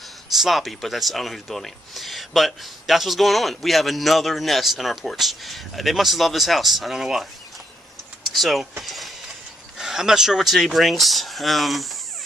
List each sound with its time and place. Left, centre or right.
0.4 s speech: centre
8.3 s speech: centre